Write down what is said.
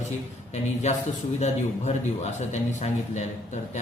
त्यांनी जास्त सुविधा देऊ, भर देऊ असं त्यांनी सांगितलं आहे. तर त्या.